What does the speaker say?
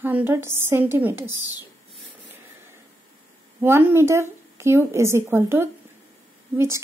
100 centimeters. 1 meter cube is equal to, which